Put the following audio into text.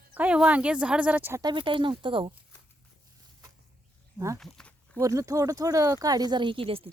काय वांगे झाड जरा छाटा बिटाई नव्हतं का हो? हा, वरनं थोडं थोडं काडी जरा ही केली असती.